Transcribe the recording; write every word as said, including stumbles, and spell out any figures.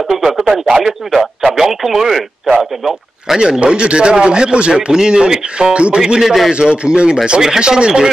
그러니까 끝까지 알겠습니다. 자, 명품을 자, 명 아니요, 아니, 먼저 대답을 좀 해보세요. 본인은 저희, 저희 그 부분에 대해서 분명히 말씀을 하시는데.